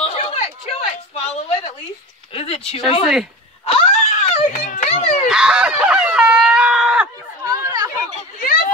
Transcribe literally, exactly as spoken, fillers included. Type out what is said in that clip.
Chew it, chew it. Swallow it at least. Is it chewy? Let's see. Ah, he did it! Yes.